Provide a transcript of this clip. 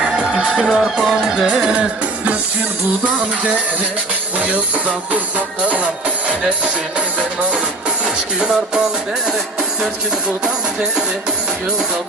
Üç gün arpan dere, dört gün budan dere. Bu yılda burada kalan güneşini ben alırım. Üç gün arpan dere, dört gün budan dere. Bu yılda.